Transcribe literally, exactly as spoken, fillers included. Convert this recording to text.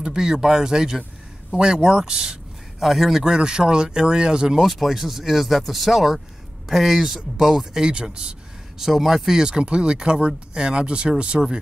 To be your buyer's agent. The way it works uh, here in the greater Charlotte area, as in most places, is that the seller pays both agents. So my fee is completely covered, and I'm just here to serve you.